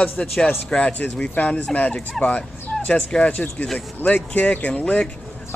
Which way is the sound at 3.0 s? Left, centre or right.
Centre.